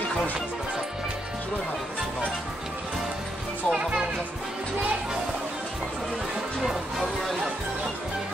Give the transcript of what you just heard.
い香りしますからさ、白いハーブですけど、そう、羽衣ジャスミン。こっちの方が香りがいいなんですね。